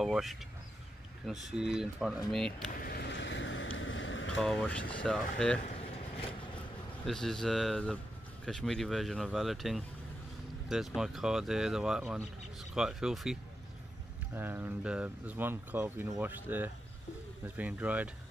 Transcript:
Washed. You can see in front of me, car wash is set up here. This is the Kashmiri version of valeting. There's my car there, the white one. It's quite filthy, and there's one car being washed there. It's being dried.